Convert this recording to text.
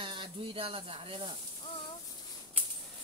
दुई डाला झारेर।